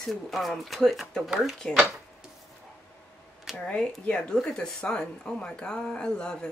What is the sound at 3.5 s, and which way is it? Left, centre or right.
Speech, centre.